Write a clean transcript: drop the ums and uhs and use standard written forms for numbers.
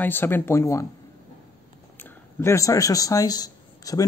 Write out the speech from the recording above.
7.1. Let's start exercise.